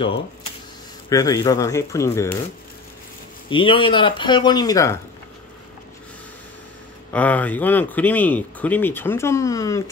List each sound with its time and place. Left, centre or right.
1.0 s speech: centre
3.4 s speech: centre
7.1 s speech: centre